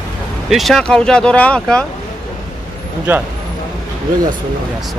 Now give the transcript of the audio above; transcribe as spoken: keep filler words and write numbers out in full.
Иш чанд қавҷа дора, ака? Унҷа. Унҷа.